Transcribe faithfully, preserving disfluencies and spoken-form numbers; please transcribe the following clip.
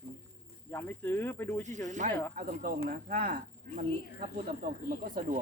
ยังไม่ซื้อไปดูเฉยๆไม่ ไม่ใช่เหรอ เอาตรงๆนะ ถ้ามันถ้าพูดตรงๆคือมันก็สะดวก